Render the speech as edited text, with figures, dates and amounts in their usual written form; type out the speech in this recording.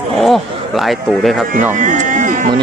โอ้ หลายตัวเลยครับพี่น้อง มื้อ